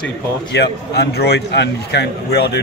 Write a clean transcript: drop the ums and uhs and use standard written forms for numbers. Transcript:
Port. Yep, Android, and you can. We are doing.